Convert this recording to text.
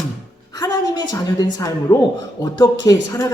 하나님의 자녀된 삶으로 어떻게 살아가.